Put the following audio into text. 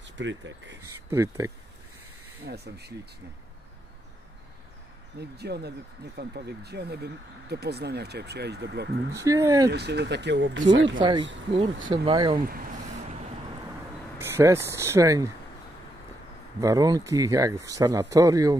Szprytek. Szprytek. Ja są śliczne. No i gdzie one, niech pan powie, gdzie one by do Poznania chciały przyjechać do bloku? Gdzie? Jeszcze do takiego łobuza. Tutaj, kurczę, mają przestrzeń, warunki jak w sanatorium.